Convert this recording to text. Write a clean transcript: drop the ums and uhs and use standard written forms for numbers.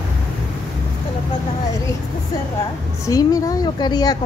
La panadería está cerrada. Sí, mira, yo quería.